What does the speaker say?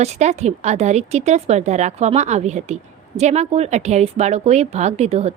સ્વચ્છતા થીમ આધારિત ચિત્ર સ્પર્ધા રાખવામાં આવી હતી, જેમાં કુલ 28 બાળકોએ ભાગ લીધો હતો.